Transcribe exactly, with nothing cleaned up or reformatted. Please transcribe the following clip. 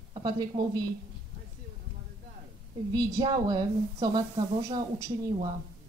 A Patryk mówi: Widziałem, co Matka Boża uczyniła.